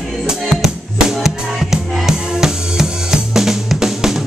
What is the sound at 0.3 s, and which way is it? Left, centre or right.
Music, centre.